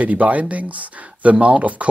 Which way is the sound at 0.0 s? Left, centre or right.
Right.